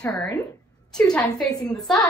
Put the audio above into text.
Turn, 2 times facing the side.